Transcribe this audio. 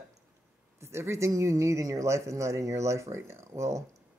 Everything you need in your life is not in your life right now. Well,